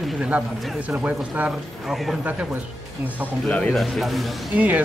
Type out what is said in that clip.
Siempre del up, ¿eh? Eso le puede costar a bajo porcentaje, pues un stock completo. La vida, sí. La vida. Y